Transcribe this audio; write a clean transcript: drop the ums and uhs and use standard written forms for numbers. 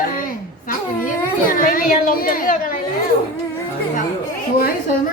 ซับอย่างนี้ ไม่มีอารมณ์จะเลือกอะไรแล้ว สวยสวยมาก.